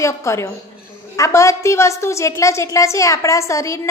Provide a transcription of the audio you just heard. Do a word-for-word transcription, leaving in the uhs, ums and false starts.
ઉપયોગ કર્યો. આ બધી વસ્તુ જેટલા જેટલા છે આપણા શરીરના.